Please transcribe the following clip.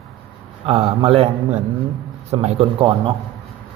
แมลงเหมือนสมัยก่อนๆเนาะ